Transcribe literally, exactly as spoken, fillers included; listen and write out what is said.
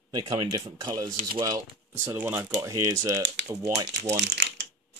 They come in different colours as well. So the one I've got here is a, a white one.